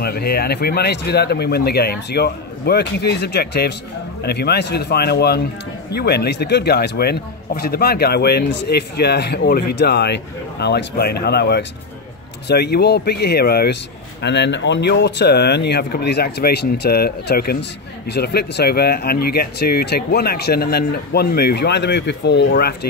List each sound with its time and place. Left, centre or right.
0.0 s speech: left